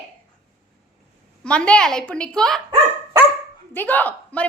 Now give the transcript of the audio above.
మందేయాలా ఇప్పుడు నీకు? దిగు మరి.